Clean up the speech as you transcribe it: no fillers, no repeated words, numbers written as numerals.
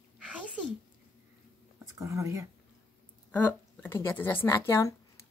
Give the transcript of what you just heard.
Hi, Z. What's going on over here? Oh, I think that's, is that SmackDown?